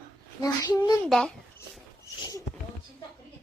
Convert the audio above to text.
내가 했는데.